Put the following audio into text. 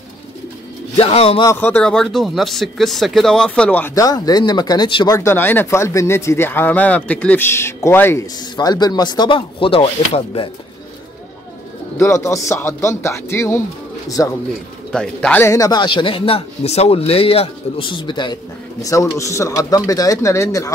دي حمامه خضرا برضو نفس القصة كده، واقفة لوحدها لأن ما كانتش برضه أنا عينك في قلب النتي، دي حمامه ما بتكلفش كويس في قلب المصطبه، خدها وقفها بباب. دول قص عضان تحتيهم زغلين. طيب تعالى هنا بقى عشان إحنا نساوي اللي هي القصوص بتاعتنا، نساوي القصوص العضان بتاعتنا، لأن.